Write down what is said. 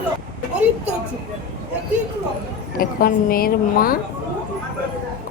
এখন মেয়ের মা।